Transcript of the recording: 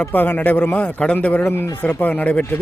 சிறப்பாக நடைபெறுமா? கடந்த வருடம் சிறப்பாக நடைபெற்றது.